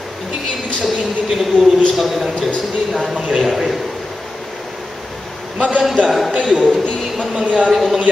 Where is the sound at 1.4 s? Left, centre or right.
Centre.